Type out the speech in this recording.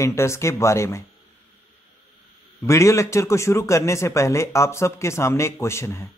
Painters के बारे में। वीडियो लेक्चर को शुरू करने से पहले आप सबके सामने एक क्वेश्चन है।